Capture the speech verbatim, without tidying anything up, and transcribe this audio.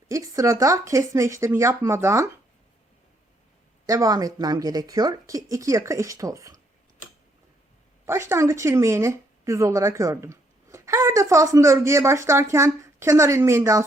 İlk sırada kesme işlemi yapmadan devam etmem gerekiyor ki iki yaka eşit olsun. Başlangıç ilmeğini düz olarak ördüm. Her defasında örgüye başlarken kenar ilmeğinden